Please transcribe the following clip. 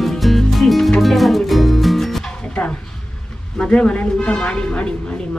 ಹೊಟ್ಟೆ ಬಂದ್ಬಿಟ್ಟಿದೆ ಆಯಿತಾ. ಮದುವೆ ಮನೇಲಿ ಊಟ ಮಾಡಿ ಮಾಡಿ ಮಾಡಿ.